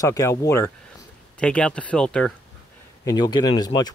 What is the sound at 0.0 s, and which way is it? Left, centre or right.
Speech, centre.